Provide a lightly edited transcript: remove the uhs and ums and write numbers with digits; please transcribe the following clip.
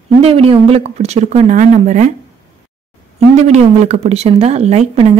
இந்த வீடியோ உங்களுக்கு பிடிச்சிருக்கும் நான் நம்புகிறேன். இந்த வீடியோ உங்களுக்கு பிடிச்சிருந்தா லைக் பண்ணுங்கள்.